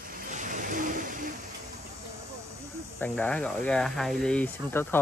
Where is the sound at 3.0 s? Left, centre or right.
Centre.